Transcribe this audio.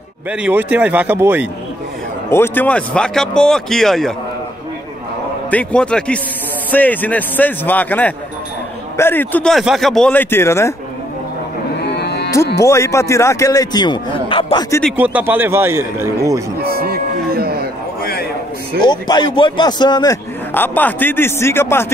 Berinho, hoje tem umas vacas boas aí. Hoje tem umas vacas boas aqui, aí, ó. Tem quanto aqui? Seis, né? Seis vacas, né? Berinho, tudo umas vacas boas leiteiras, né? Tudo boa aí pra tirar aquele leitinho. A partir de quanto dá pra levar aí, velho, hoje? 5 e 6. Opa, e o boi passando, né? A partir de 5, a partir